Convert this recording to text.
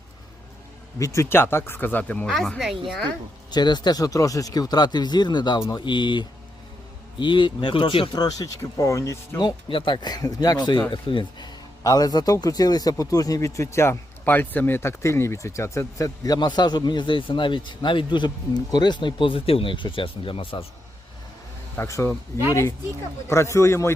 Відчуття, так сказати можна. А знання? Через те, що трошечки втратив зір недавно і Не то, що трошечки, повністю. Ну, я так зм'якшую Ну, так. ефемізм. Але зато включилися потужні відчуття пальцями, тактильні відчуття. Це для масажу, мені здається, навіть дуже корисно і позитивно, якщо чесно, для масажу. Так що, Юрій, Зараз Тіка буде працюємо.